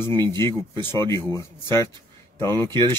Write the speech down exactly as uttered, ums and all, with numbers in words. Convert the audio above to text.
Mendigos, pessoal de rua, certo? Então eu não queria deixar